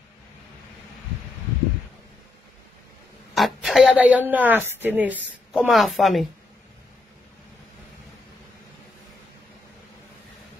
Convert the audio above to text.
I tired of your nastiness. Come off of me.